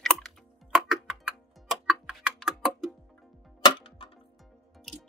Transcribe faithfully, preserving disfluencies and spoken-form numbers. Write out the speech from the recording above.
(no speech)